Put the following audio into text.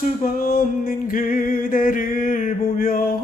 없는 그대를 보며.